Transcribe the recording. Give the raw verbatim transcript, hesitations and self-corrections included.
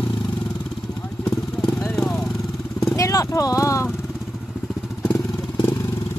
Đi lọt hổ.